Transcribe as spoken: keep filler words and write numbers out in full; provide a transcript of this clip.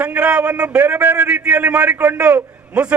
ಸಂಗ್ರಹವನ್ನು ಬೇರೆ ಬೇರೆ ರೀತಿಯಲ್ಲಿ ಮಾಡಿಕೊಂಡು ಮುಸಲ್ಮಾನ.